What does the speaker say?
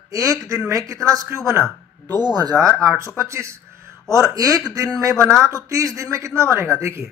एक दिन में कितना स्क्रू बना? 2825, और एक दिन में बना तो 30 दिन में कितना बनेगा? देखिए।